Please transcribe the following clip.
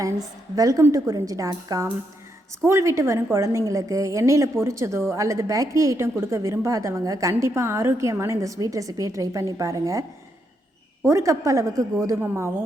Friends, welcome to Kurinji.com. School விட்டு வரும் குழந்தைங்களுக்கு எண்ணெயில் பொரிச்சதோ அல்லது பேக்கரி ஐட்டம் கொடுக்க விரும்பாதவங்க கண்டிப்பாக ஆரோக்கியமான இந்த ஸ்வீட் ரெசிபியை ட்ரை பண்ணி பாருங்கள். ஒரு கப் அளவுக்கு கோதுமை மாவும்